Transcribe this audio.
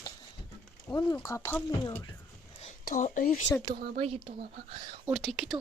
Oğlum kapanmıyor. Eyüp sen dolaba git dolaba. Oradaki dolaba.